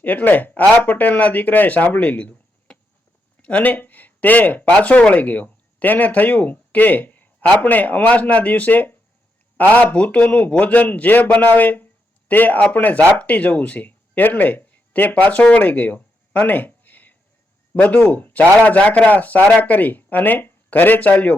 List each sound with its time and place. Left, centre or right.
0.0 s a man's voice: left